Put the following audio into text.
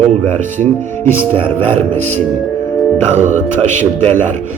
Yol versin, ister vermesin. Dağı taşı deler.